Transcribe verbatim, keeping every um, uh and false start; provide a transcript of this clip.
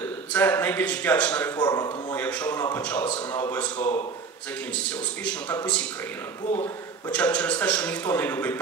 Це найбільш вдячна реформа, тому якщо вона почалася, вона обов'язково закінчиться успішно. Так в усіх країнах було, хоча б через те, що ніхто не любить.